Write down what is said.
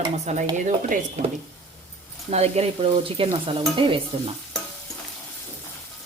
మసాలా ఏదో ఒకటి వేసుకోండి. నా దగ్గర ఇప్పుడు చికెన్ మసాలా ఉంటే వేస్తున్నా.